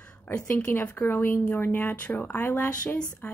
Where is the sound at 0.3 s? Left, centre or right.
Centre.